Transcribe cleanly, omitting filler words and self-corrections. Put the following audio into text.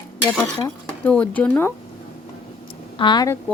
ব্যাপারটা। তো ওর জন্য আর।